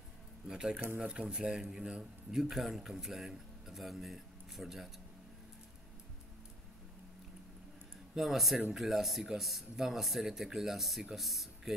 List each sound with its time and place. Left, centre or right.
0.5 s speech: centre
8.2 s speech: centre